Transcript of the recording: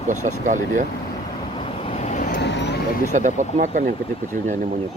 Besar sekali dia. Nggak bisa dapat makan yang kecil-kecilnya ini monyet.